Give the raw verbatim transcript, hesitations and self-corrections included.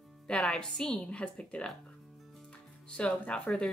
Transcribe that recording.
that I've seen has picked it up. So without further